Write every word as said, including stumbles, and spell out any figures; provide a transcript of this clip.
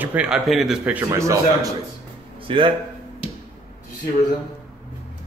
You paint, I painted this picture See myself, actually. See that? Do you see a resemblance?